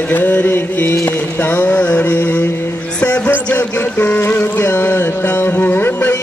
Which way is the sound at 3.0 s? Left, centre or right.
Left.